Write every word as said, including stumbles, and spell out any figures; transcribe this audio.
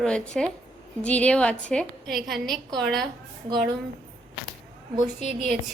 রয়েছে, জিরেও আছে। এখানে কড়া গরম বসিয়ে দিয়েছি।